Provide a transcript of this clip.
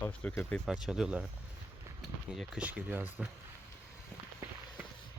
İşte köpeği parçalıyorlar. İyice kış geliyor azdı.